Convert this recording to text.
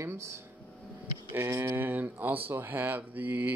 And also have the